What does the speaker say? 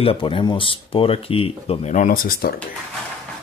La ponemos por aquí donde no nos estorbe.